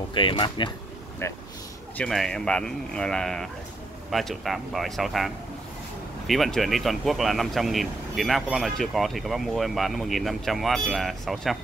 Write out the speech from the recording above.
Ok mát nhé. Đây, chiếc này em bán là 3,8 triệu, bảo hành 6 tháng. Phí vận chuyển đi toàn quốc là 500.000. Biến áp các bác nào chưa có thì các bác mua em bán 1.500W là 600.